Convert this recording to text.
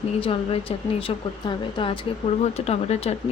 জলপাইয়ের চাটনি এসব করতে হবে। তো আজকে করবো হচ্ছে টমেটোর চাটনি।